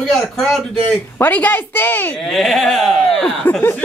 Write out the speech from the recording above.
We got a crowd today. What do you guys think? Yeah.